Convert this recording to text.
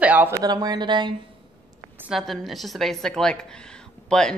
The outfit that I'm wearing today, it's nothing, it's just a basic like button.